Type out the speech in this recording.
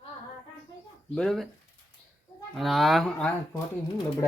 બરાબર. અને આ ખોટી શું લબડા.